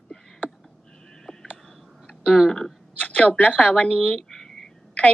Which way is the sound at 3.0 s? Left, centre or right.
Left.